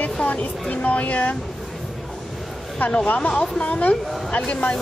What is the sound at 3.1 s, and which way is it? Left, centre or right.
Speech, left.